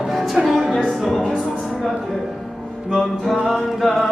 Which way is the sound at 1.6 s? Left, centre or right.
Centre.